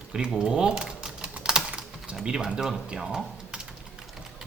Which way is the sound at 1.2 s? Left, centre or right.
Centre.